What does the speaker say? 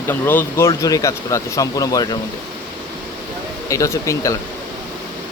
একদম rose gold জুড়ে কাজ করা আছে সম্পূর্ণ বডিটার মধ্যে। এটা হচ্ছে পিঙ্ক কালার।